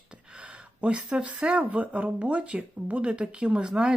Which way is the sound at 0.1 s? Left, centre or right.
Centre.